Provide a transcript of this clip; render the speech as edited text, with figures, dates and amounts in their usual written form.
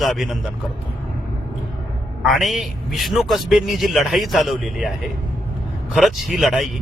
अभिनंदन करतो. आणि विष्णू कसबेंनी जी लढाई चालवलेली आहे, खरंच ही लढाई.